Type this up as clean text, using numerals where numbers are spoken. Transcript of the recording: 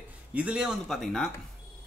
இதுலேயே வந்து பார்த்தீங்கன்னா